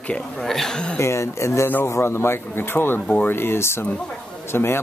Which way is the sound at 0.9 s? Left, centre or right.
Left.